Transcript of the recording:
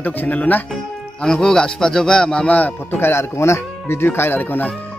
Channel-ona. Angko ga·supajoba mama photo ka·e ra·rikongona, video ka·e ra·rikongona.